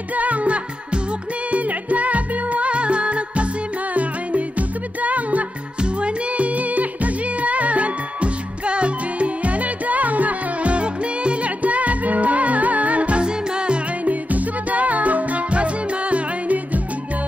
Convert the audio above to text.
دوقني العذاب ألوان قاسمة عيني دوك بدا سواني حدا جيران وشفافي العدا. دوقني العذاب ألوان قاسمة عيني دوك بدا، قاسمة عيني دوك بدا.